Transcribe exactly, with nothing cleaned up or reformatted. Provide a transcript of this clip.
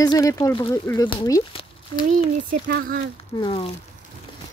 Désolée pour le, bru- le bruit. Oui, mais c'est pas grave. Non.